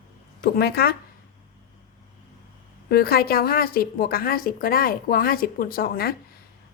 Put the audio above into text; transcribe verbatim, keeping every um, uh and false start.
ถูกไหมคะ หรือใครจะเอาห้าสิบ บวกกับ ห้าสิบ ก็ได้ครูเอาห้าสิบคูณสองนะ